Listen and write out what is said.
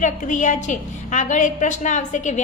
પ્રક્રિયા છે. આગળ એક પ્રશ્ન આવશે કે.